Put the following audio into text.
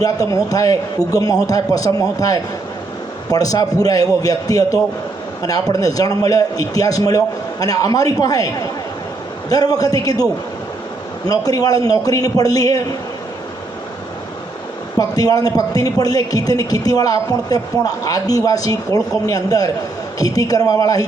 ગુજરાતમાં શું થાય, ઉગમમાં શું થાય, પસમમાં શું થાય. પડસાપુરા એવો વ્યક્તિ હતો અને આપણને જણ મળ્યો, ઇતિહાસ મળ્યો. અને અમારી પાસે દર વખતે કીધું, નોકરીવાળાને નોકરીની પડલી હે, પક્તિવાળાને પક્તિની પડલી, ખેતીની ખેતીવાળા. આપણ તે પણ આદિવાસી કોળકોમની અંદર ખેતી કરવાવાળા.